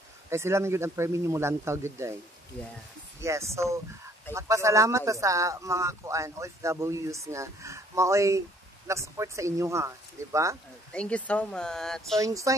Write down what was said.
Kay sila man gyud ang permi nyo mulantaw gud day. Yes. Yes, so magpasalamat ta sa mga kuan OFWs nga maoy nag-support sa inyo ha, di ba? Thank you so much. So.